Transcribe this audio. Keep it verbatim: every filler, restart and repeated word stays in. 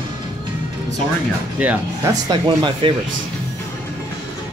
The Sol Ring, yeah. Yeah, that's like one of my favorites.